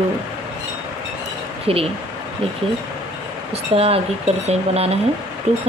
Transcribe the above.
2 3। देखिए इस तरह आगे का डिज़ाइन बनाना है। 2।